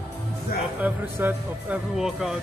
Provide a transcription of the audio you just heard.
Of every set, of every workout.